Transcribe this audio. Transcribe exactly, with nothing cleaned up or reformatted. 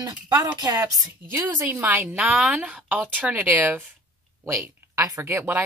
Bottle caps using my non-alternative, wait, I forget what I